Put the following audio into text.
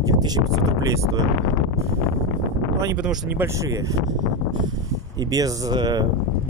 Или 1500 рублей стоят. Ну, они потому что небольшие. И без